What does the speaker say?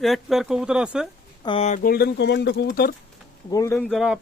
এক পেয়ার কবুতর আছে, গোল্ডেন কমান্ডো কবুতর, গোল্ডেন যারা।